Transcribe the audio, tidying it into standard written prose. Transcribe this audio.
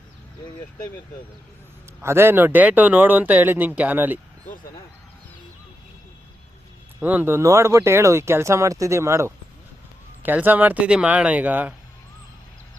ಎಷ್ಟು ಟೈಮ್ ಇರ್ತದೆ ಅದು? ಅದೇ ಡೇಟು ನೋಡು ಅಂತ ಹೇಳಿದ್ ನಿಂಗೆ ಕ್ಯಾನಲ್ಲಿ. ತೋರ್ಸನಾ? ಹ್ಞೂ, ನೋಡ್ಬಿಟ್ಟು ಹೇಳು. ಈಗ ಕೆಲಸ ಮಾಡ್ತಿದ್ದಿ ಮಾಡು, ಕೆಲಸ ಮಾಡ್ತಿದ್ದಿ ಮಾಡೋಣ ಈಗ.